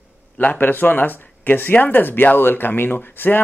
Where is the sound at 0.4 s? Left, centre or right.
Left.